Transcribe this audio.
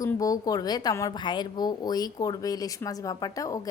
নতুন বউ করবে, তো আমার ভাইয়ের বউ ওই করবে ইলিশ মাছ ভাপাটা। ও।